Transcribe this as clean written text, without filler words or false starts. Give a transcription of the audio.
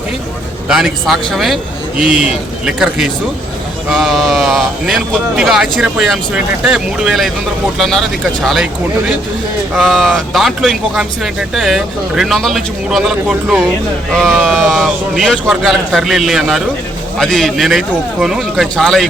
దానికి సాక్ష్యమే ఈ liquor case. నేను కొద్దిగా ఆశ్చర్యపోయే అంశం ఏంటంటే 3,500 కోట్లు అన్నారు, అది ఇంకా చాలా ఎక్కువ ఉంటుంది. దాంట్లో ఇంకొక అంశం ఏంటంటే 200 నుంచి 300 కోట్లు నియోజకవర్గాలకు తరలి అన్నారు. అది నేనైతే ఒప్పుకోను, ఇంకా చాలా.